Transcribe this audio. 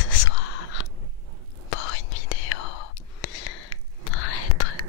Ce soir pour une vidéo très très.